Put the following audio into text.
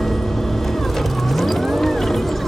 (no speech)